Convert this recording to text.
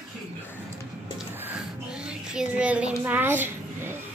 He's really mad.